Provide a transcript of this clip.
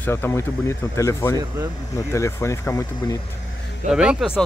O céu tá muito bonito no telefone. No telefone fica muito bonito. Tá bem? Pessoal?